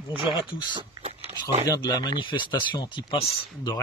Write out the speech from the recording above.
Bonjour à tous. Je reviens de la manifestation anti-pass de